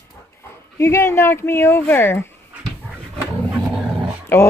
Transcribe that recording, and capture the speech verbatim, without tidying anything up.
You're gonna knock me over. Oh.